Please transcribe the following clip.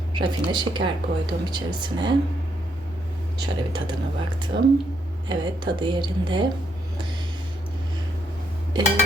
Rafine şeker koydum içerisine. Şöyle bir tadına baktım. Evet, tadı yerinde.